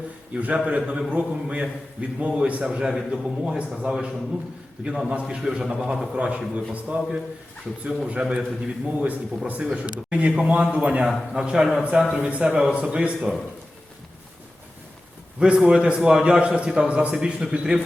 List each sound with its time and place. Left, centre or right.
0.3 s a man's voice: right
2.6 s a man's voice: centre
6.1 s a man's voice: centre
15.4 s a man's voice: centre